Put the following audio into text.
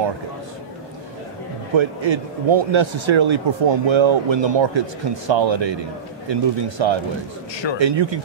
Markets. But it won't necessarily perform well when the market's consolidating and moving sideways. Sure. And you can